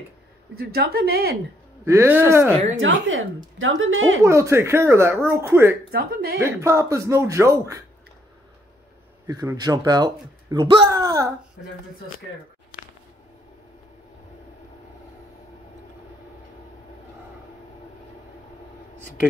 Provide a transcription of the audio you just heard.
Dump him in. Yeah. Dump him. Dump him in. Homeboy will take care of that real quick. Dump him in. Big Papa's no joke. He's going to jump out and go, blah! I've never been so scared. It's a big